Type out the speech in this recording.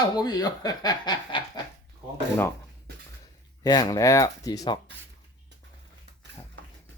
บ่มีอยู่ พี่น้อง แห้งแล้วจีซอก